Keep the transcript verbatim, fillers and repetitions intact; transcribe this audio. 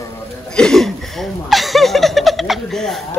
Oh my God. The other day I